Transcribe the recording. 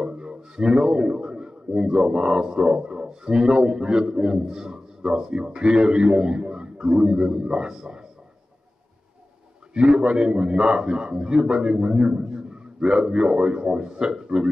Snoke, unser Master, Snoke wird uns das Imperium gründen lassen. Hier bei den Nachrichten, hier bei den News werden wir euch vom Set berichten.